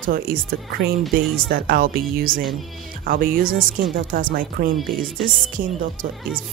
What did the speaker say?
Is the cream base that I'll be using. I'll be using Skindoctor as my cream base. This Skindoctor is